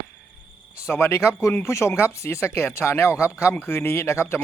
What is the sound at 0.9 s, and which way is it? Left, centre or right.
Speech, left.